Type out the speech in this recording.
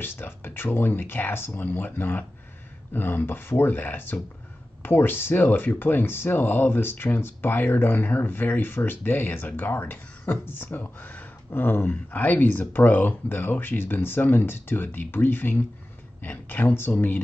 Stuff, patrolling the castle and whatnot before that. So poor Scyl, if you're playing Scyl, all of this transpired on her very first day as a guard. So Ivy's a pro, though. She's been summoned to a debriefing and council meeting.